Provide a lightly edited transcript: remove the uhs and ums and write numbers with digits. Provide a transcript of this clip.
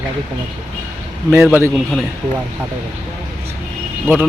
বাড়ি কুমারপুর। মেয়ের বাড়ি কোনখানে? কুয়ার হাটে। ঘটনা।